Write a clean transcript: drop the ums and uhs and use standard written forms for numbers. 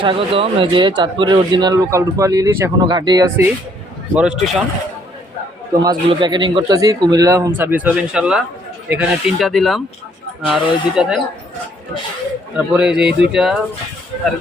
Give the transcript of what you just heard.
স্বাগতম। এই যে চাঁদপুরের অরিজিনাল লোকাল রূপালী ইলিশ, এখনও ঘাটেই আছি, বড় স্টেশন। তো মাছগুলো প্যাকেটিং করতেছি, কুমিল্লা হোম সার্ভিস হবে ইনশাল্লাহ। এখানে তিনটা দিলাম, আর ওই দুইটা দেন, তারপরে এই যে এই দুইটা আর।